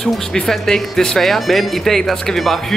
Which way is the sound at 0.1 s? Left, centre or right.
Centre.